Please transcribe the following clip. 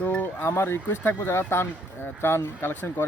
তো আমার রিকোয়েস্ট থাকবো, যারা ত্রাণ কালেকশন করে।